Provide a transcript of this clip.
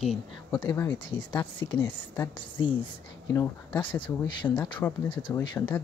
Again. Whatever it is, that sickness, that disease, that situation, that troubling situation, that